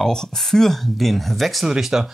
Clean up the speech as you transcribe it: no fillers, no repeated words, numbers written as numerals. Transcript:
Auch für den Wechselrichter.